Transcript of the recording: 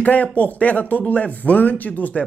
Caia por terra todo levante dos